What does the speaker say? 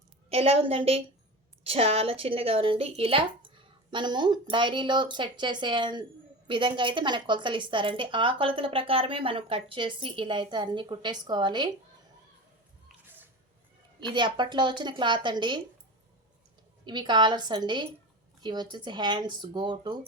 ఎలా ఉందండి? చాలా చిన్నగా ఉందండి. ఇలా మనము డైరీలో సెట్ చేసే విధంగా అయితే మనకు కొలతలు ఇస్తారండి. ఆ కొలతల ప్రకారమే మనం కట్ చేసి ఇలా అయితే అన్నీ కుట్టేసుకోవాలి. ఇది అప్పట్లో వచ్చిన క్లాత్ అండి. ఇవి కాలర్స్ అండి. ఇవి వచ్చేసి హ్యాండ్స్ గోటు.